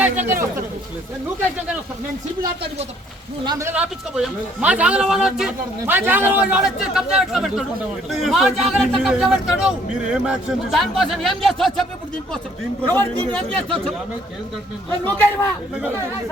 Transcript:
వస్తాను, నేను నూకేసినాకనే వస్తాను. నేను సిపి గారితో పోతాను. నువ్వు నా మీద రాపించుకోపోయాం. మా జాగల వాడు వచ్చి కబ్జా ఎట్లా పెడతాడు? మా జాగల ఎట్లా కబ్జా పెడతాడు? మీరు ఏం యాక్షన్? దానికోసం ఏం చేస్తావు చెప్పు. ఇప్పుడు దీనికోసం ఎవరు దీన్ని ఏం చేస్తావు చెప్పు. నువ్వుకేమా?